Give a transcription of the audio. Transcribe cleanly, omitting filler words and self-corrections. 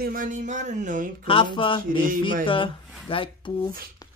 Mais Neymar não, hein? Rafa, Benfica, Gakpo.